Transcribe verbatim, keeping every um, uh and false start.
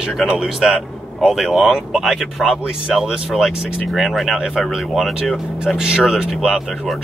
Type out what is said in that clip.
You're gonna lose that all day long. But I could probably sell this for like sixty grand right now if I really wanted to, because I'm sure there's people out there who are